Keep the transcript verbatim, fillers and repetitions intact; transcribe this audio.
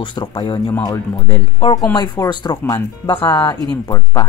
Stroke pa yon yung mga old model. Or kung may four stroke man, baka in-import pa.